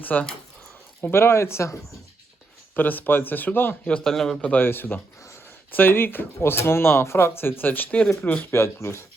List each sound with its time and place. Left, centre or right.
0.0 s speech: left
1.0 s speech: left
2.7 s speech: left
4.0 s a man's voice: centre
4.5 s speech: left
8.5 s speech: left